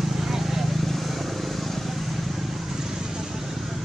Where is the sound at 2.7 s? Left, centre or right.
Centre.